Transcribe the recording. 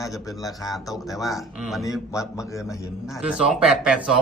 น่าจะเป็นราคาโต๊ะแต่ว่าวันนี้บังเอิญมาเห็นน่า คือ จะ 2882